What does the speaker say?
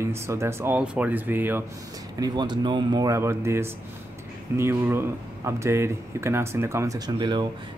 So that's all for this video, and if you want to know more about this new update, you can ask in the comment section below.